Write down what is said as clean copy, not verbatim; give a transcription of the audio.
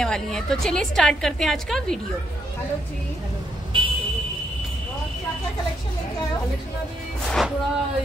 वाली हैं। तो चलिए स्टार्ट करते हैं आज का वीडियो। हेलो जी, और क्या क्या कलेक्शन लेके आए हो? कलेक्शन अभी थोड़ा।